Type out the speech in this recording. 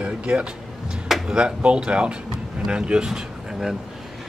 Get that bolt out, and then.